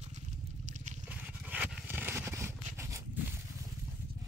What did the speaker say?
(no speech)